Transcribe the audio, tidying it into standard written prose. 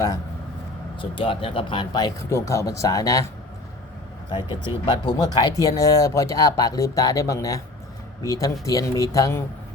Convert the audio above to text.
สุดยอดนะก็ผ่านไปช่วงเข้าพรรษานะ ใครจะซื้อบัตรผมก็ขายเทียนพอจะอ้าปากลืมตาได้บ้างนะ มีทั้งเทียนมีทั้ง